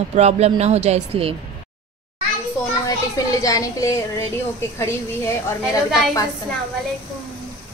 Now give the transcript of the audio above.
Problem ना हो जाए इसलिए। सोनू है टिफिन ले जाने के लिए रेडी होके खड़ी हुई है और मेरा अभी तक पास्ता।